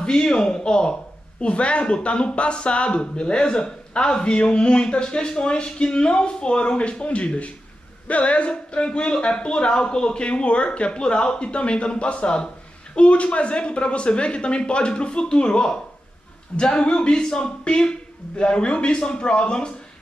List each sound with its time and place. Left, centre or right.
0.0 s speech: left